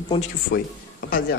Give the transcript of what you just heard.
Onde que foi? Rapaziada.